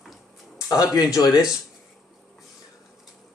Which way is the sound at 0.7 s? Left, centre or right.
Left.